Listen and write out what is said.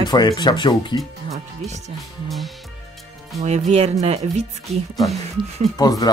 Twoje psiapsiołki. No oczywiście. No. Moje wierne wicki. Tak. Pozdrawiam.